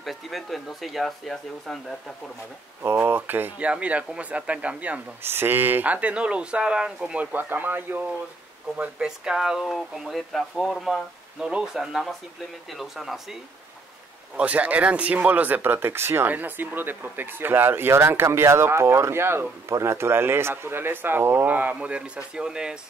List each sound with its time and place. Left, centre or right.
0.0 s speech: centre
2.8 s speech: right
5.2 s speech: right; by 7.2 s centre
7.3 s speech: right
8.7 s speech: centre
14.3 s speech: centre